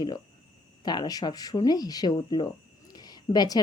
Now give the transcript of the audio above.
তারা সব শুনে হেসে উঠল। বেচারা।